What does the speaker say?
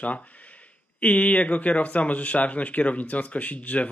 I jego kierowca może szarpnąć kierownicą, skosić drzewo.